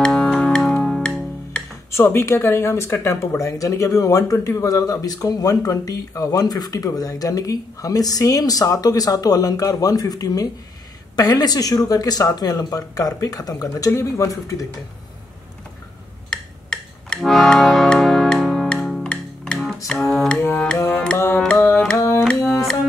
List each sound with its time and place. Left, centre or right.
0.0 s music: centre
1.9 s speech: left
3.3 s speech: left
16.3 s a sound: centre
17.2 s music: centre
19.0 s music: centre
21.5 s speech: left
21.9 s music: left
22.5 s music: centre